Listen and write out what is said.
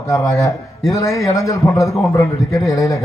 உட்கார்றாங்க. இதுலையும் இடைஞ்சல் பண்றதுக்கு 1-2 டிக்கெட் இடையில.